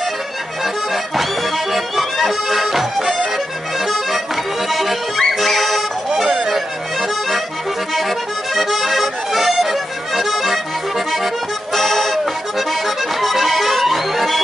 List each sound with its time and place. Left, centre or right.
1.7 s music: centre
3.8 s accordion: centre
4.6 s music: centre
8.5 s accordion: centre
11.7 s accordion: centre